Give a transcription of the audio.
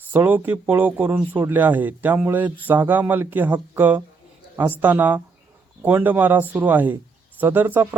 सळो की पळो करून सोडले आहे. त्यामुळे जागा मालकी हक्क असताना कोंडमारा सुरू आहे. सदरचा.